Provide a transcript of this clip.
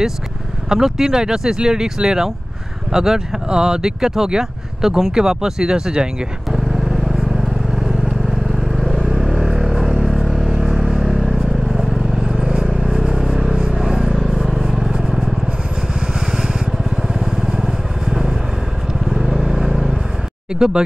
Risk, हम लोग 3 rider से इसलिए रिस्क ले रहा हूँ। अगर दिक्कत हो गया तो घूम के वापस इधर से जाएंगे। एक बार।